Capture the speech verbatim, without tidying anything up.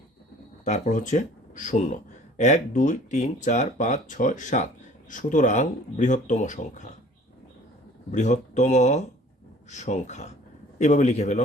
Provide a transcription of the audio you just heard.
তারপর হচ্ছে শূন্য, এক দুই তিন চার পাঁচ ছয় সাত। সুতরাং বৃহত্তম সংখ্যা, বৃহত্তম সংখ্যা এভাবে লিখে ফেলো।